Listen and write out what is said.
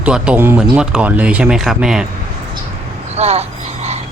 ตัวตรงเหมือนงวดก่อนเลยใช่ไหมครับแม่ ค่ะ